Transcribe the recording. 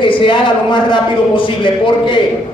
Que se haga lo más rápido posible. ¿Por qué?